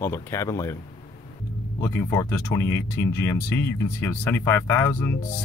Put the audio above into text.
Leather cabin lighting. Looking for this 2018 GMC, you can see it has 75,000.